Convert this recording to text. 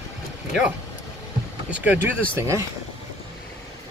Yeah, let's go do this thing, eh?